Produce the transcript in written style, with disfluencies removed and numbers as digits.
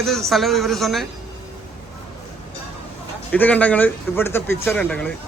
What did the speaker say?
ഇത് സ്ഥലം ഇവർ സൊന്നെ. ഇത് കണ്ടങ്ങള്, ഇവിടുത്തെ പിക്ചർ കണ്ടങ്ങള്.